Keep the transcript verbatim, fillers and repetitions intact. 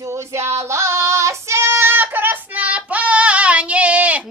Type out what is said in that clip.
Узялася красна пані.